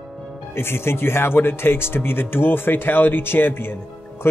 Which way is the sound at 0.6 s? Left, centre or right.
Left.